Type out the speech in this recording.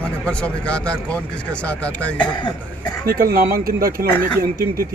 मैंने परसों भी कहा था, कौन किसके साथ आता है ये वक्त बताया। नहीं, कल नामांकन दाखिल होने की अंतिम तिथि।